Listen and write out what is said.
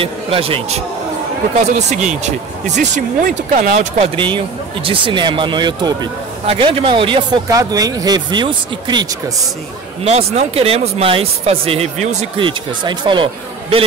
Pra gente. Por causa do seguinte, existe muito canal de quadrinho e de cinema no YouTube. A grande maioria focado em reviews e críticas. Sim. Nós não queremos mais fazer reviews e críticas. A gente falou, beleza.